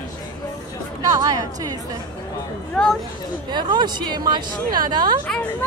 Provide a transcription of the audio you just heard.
Da, aia, ce este? Roșie. E roșie, e mașina, da?